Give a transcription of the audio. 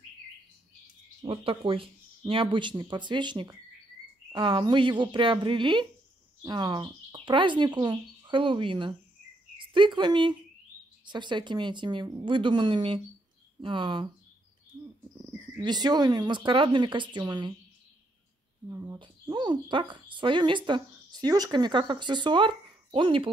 Вот такой необычный подсвечник. Мы его приобрели к празднику Хэллоуина. С тыквами, со всякими этими выдуманными веселыми маскарадными костюмами. Вот. Ну, так, свое место с ёжками, как аксессуар, он не